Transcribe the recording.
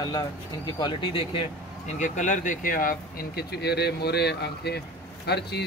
इनकी क्वालिटी देखें, इनके कलर देखें आप, इनके चेहरे, मोरे, आंखें, हर चीज़।